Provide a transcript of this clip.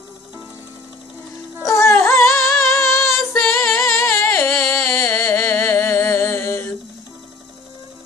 I said.